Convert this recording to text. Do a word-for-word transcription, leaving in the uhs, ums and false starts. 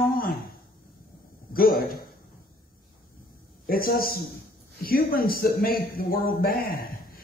On good. It's us humans that make the world bad.